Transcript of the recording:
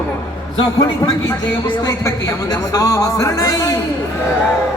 যখনই থাকি, যে অবস্থায় থাকি, আমাদের সওয়াব আছে না নাই?